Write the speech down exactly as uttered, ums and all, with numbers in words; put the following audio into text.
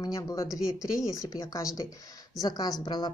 У меня было две-три, если бы я каждый заказ брала.